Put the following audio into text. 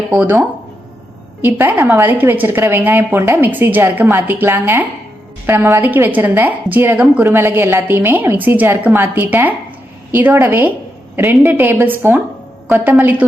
போதும். இப்போ நம்ம வதக்கி வச்சிருக்கிற வெங்காயம் பூண்டை மிக்சி ஜாருக்கு மாற்றிக்கலாங்க. இப்போ நம்ம வதக்கி வச்சிருந்த ஜீரகம், குருமிளகு எல்லாத்தையுமே மிக்சி ஜாருக்கு மாற்றிட்டேன். இதோடவே 2 டேபிள் ஸ்பூன் கொத்தமல்லி தூள்.